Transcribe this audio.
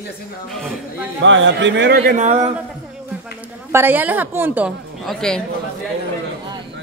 Vaya, primero que nada. Para allá les apunto. Ok.